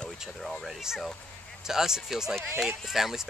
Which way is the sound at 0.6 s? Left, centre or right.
Centre.